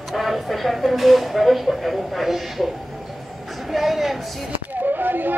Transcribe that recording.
और प्रशासन के वरिष्ठ अधिकारी थे। सीबीआई ने एमसीडी के अधिकारियों।